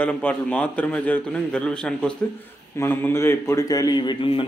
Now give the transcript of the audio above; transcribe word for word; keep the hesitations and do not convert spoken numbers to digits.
పాటలు మాత్రమే జరుగుతున్నాయి. ధరల విషయానికి వస్తే మనం ముందుగా ఈ పొడికాయలు ఈ వీటిని.